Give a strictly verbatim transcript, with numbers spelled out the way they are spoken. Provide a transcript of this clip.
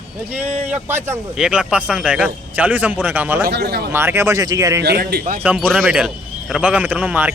याची एक पाच सांगतो. एक लाख पाच सांगताय का? चालू आहे संपूर्ण कामाला? मार्क्या बशाची गॅरंटी संपूर्ण भेटेल. तर बघा मित्रांनो, मार्क.